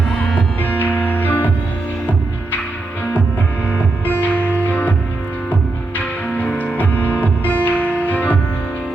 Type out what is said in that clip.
(no speech)